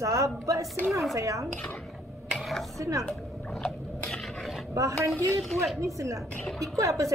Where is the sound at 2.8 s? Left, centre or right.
Right.